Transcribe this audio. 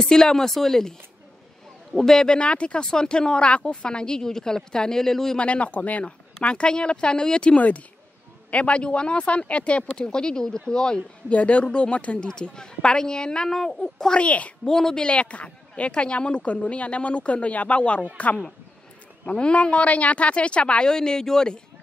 Sila masoleli ubebe nati ka sonte noraku fana jijuju ka lopitane le luy mane noko meno man kanya lopitane yeti madi e baju wanosan e te putin ko jijuju ku yoyu jadaru do matandite bare nye nano u korye bonu bile kan e kanya manu kando ni nya manu kando nya ba waru kammo manu nongore nya tate chaba yoy ne jode.